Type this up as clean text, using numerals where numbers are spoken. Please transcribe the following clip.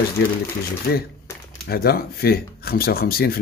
ديالو اللي كيجي فيه هذا فيه 55.